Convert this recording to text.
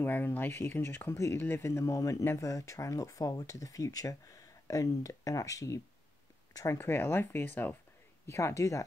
In life. You can just completely live in the moment, never try and look forward to the future and actually try and create a life for yourself. You can't do that.